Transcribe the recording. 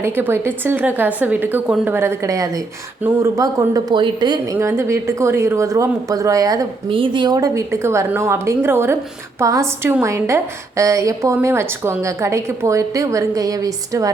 கடைக்கு போயிட்டு சில்லற காசு வீட்டுக்கு கொண்டு வரது கிடையாது. 100 ரூபா கொண்டு போயிட்டு நீங்கள் வந்து வீட்டுக்கு ஒரு 20 ரூபா 30 ரூபாயாவது மீதியோடு வீட்டுக்கு வரணும் அப்படிங்கிற ஒரு பாசிட்டிவ் மைண்டை எப்போவுமே வச்சுக்கோங்க. கடைக்கு போயிட்டு வெறுங்கையை வீசிட்டு வர.